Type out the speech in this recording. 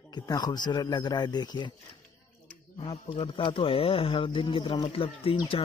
कितना खूबसूरत लग रहा है देखिए। हाँ पकड़ता तो है हर दिन की तरह, मतलब 3-4।